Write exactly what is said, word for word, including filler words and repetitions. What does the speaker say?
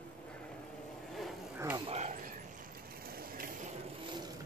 Oh my.